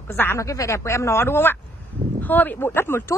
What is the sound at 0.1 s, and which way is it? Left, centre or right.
Speech, centre.